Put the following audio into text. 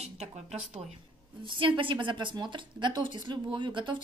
Очень такой простой. Всем спасибо за просмотр. Готовьте с любовью, готовьте.